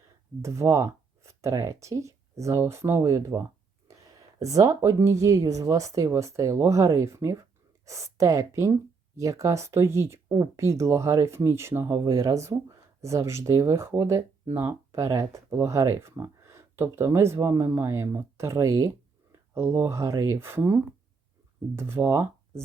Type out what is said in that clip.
2 в третій за основою 2. За однією з властивостей логарифмів, степінь, яка стоїть у підлогарифмічного виразу, завжди виходить наперед логарифма. Тобто ми з вами маємо 3 логарифм 2.